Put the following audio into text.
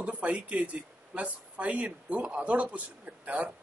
வந்து 5 kg plus 5 into அதோட position vector.